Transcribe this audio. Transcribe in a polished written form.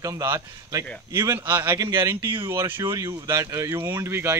That like even I can guarantee you or assure you that you won't be guys.